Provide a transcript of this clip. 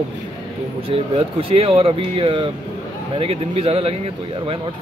तो मुझे बेहद खुशी है और अभी महीने के दिन भी ज़्यादा लगेंगे तो यार, why not.